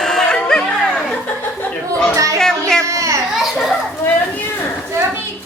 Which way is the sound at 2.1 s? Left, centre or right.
Right.